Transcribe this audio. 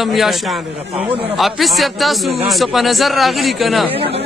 یا حافظ صاحب، تاسو څه په نظر راغلي که نه؟